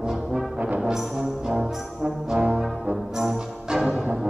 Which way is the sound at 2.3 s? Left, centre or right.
Centre.